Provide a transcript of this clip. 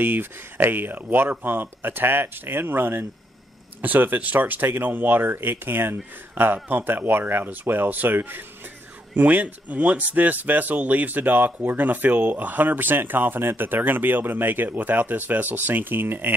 Leave a water pump attached and running, so if it starts taking on water, it can pump that water out as well. So once this vessel leaves the dock, we're going to feel 100% confident that they're going to be able to make it without this vessel sinking.